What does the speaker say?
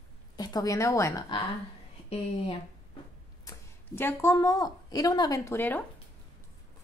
Esto viene bueno. Giacomo era un aventurero.